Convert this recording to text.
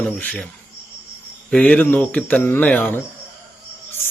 വിഷയം. പേര് നോക്കി തന്നെയാണ്.